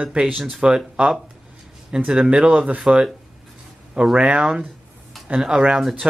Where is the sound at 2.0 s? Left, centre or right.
Centre.